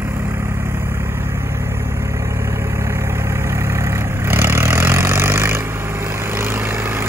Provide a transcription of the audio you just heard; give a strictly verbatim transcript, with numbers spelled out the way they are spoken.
(no speech)